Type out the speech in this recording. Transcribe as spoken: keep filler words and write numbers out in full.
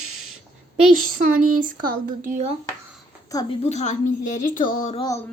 beş saniyesi kaldı diyor. Tabi bu tahminleri doğru olmuyor.